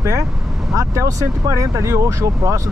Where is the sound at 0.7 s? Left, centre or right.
Right.